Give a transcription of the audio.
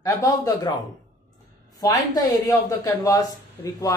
above the ground. Find the area of the canvas required.